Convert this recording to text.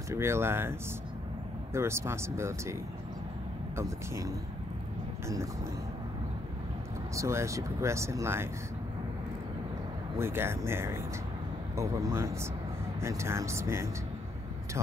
To realize the responsibility of the king and the queen. So as you progress in life, we got married over months and time spent.